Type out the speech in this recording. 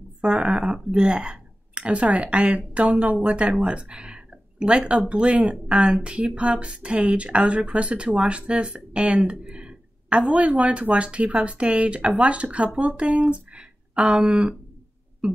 For bleh. I'm sorry, I don't know what that was. Like a Bling on T-Pop Stage. I was requested to watch this, and I've always wanted to watch T-Pop Stage. I've watched a couple of things.